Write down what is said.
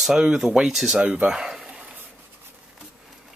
So the wait is over.